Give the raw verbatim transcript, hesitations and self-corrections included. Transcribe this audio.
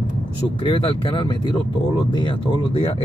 Suscríbete al canal, me tiro todos los días, todos los días.